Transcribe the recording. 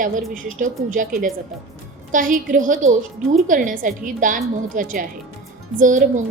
त्यावर विशिष्ट पूजा केल्या जातात. काही ग्रहदोष दूर करण्यासाठी दान महत्त्वाचे आहे. जर